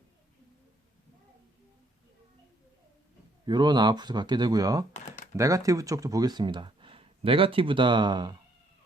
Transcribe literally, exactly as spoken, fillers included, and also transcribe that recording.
이런 아웃풋을 갖게 되고요. Negative 쪽도 보겠습니다. Negative다.